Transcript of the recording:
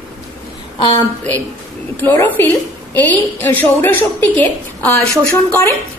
Chlorophyll এই সৌরশক্তিকে শোষণ করে।